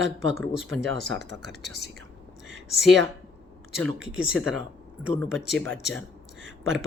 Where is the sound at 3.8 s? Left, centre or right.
Right.